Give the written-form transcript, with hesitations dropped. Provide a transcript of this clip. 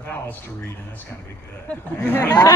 Vowels to read, and that's got to be good.